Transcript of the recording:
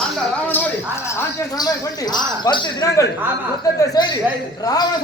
அந்த ராவணனோடு ஆஞ்சநேயன் துணையை கொண்டு 10 தினங்கள் யுத்தத்தை செய்து ராவண.